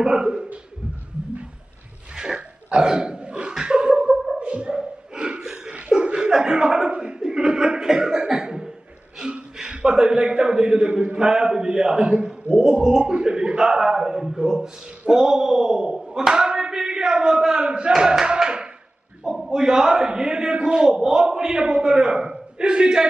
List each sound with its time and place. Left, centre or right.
0.0 s a man's voice: centre
2.1 s a sound: centre
4.4 s dog: right
7.0 s cough: centre
9.2 s a man's voice: right